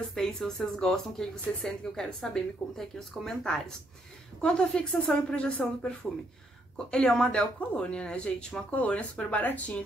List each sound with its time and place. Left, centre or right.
0.1 s speech: centre
5.0 s speech: left